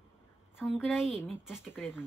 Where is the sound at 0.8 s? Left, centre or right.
Centre.